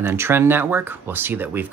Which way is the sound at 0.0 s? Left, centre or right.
Centre.